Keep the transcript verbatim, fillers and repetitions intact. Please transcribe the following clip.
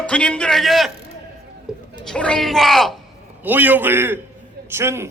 군인들에게 조롱과 모욕을 준.